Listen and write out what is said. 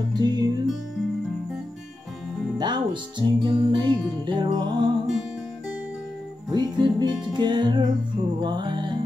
To you. And I was thinking maybe later on we could be together for a while.